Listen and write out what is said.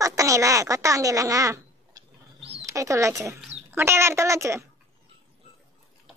கொத்தனையில் கொத்த வந்து இல்லைன்னா எடுத்து உள்ள வச்சுக்க. முட்டையெல்லாம் எடுத்து உள்ள வச்சுக்க.